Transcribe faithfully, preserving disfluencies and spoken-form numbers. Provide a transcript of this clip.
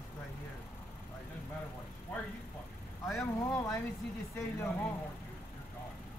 Right here. It doesn't matter what. Why are you fucking here? I am home. I am in city staying You're not home. anymore, dude. You're gone.